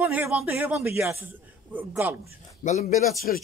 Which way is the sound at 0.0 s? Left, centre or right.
Centre.